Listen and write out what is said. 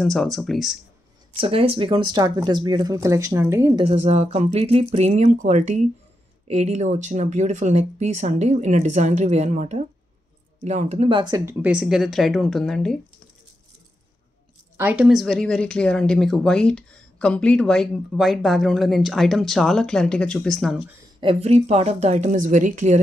Also, please. So guys, we gonna start with this beautiful collection అండి. This is a completely premium quality ఏడీలో వచ్చిన beautiful neck piece అండి, in designery వే అనమాట. ఇలా ఉంటుంది. Back side బేసిక్గా అయితే thread ఉంటుందండి. Item is very very clear అండి. మీకు white, complete white బ్యాక్గ్రౌండ్లో నేను ఐటమ్ చాలా క్లారిటీగా చూపిస్తున్నాను. Every part of the item is very clear.